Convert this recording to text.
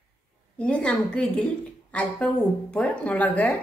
ഇനി നമുക്ക് ഇതിൽ അല്പം ഉപ്പ്, മുളക്,